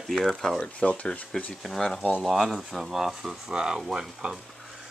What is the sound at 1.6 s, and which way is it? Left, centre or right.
Speech, centre.